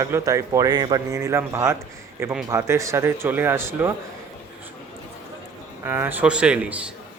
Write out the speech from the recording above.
লাগলো, তাই পরে এবার নিয়ে নিলাম ভাত এবং ভাতের সাথে চলে আসলো সর্ষে ইলিশ।